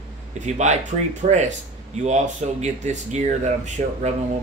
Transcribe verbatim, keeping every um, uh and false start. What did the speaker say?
If you buy pre-pressed, you also get this gear that I'm rubbing with.